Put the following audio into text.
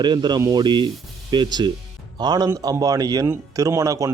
நரேந்திர மோடி பேச்சு. ஆனந்த் அம்பானியின் திருமண.